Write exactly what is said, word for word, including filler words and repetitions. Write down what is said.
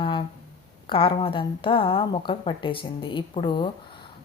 కారం అదంతా ముక్కకు పట్టేసింది. ఇప్పుడు.